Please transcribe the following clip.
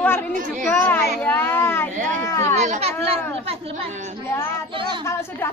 Keluar ini juga, ya. Lepas, lepas, lepas, lepas. Ya, terus kalau sudah.